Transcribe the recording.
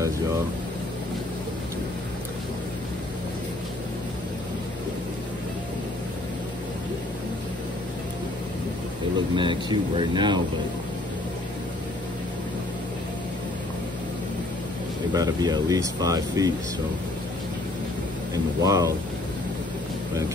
Y'all. They look mad cute right now, but they better be at least 5 feet. So in the wild. But in